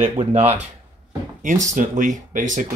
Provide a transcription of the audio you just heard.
It would not instantly basically